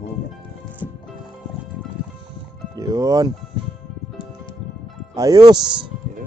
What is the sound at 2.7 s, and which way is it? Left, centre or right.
Speech, centre.